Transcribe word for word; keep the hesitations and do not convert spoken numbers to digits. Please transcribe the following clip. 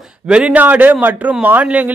வெளிநாடு மற்றும் மாநிலங்களில்.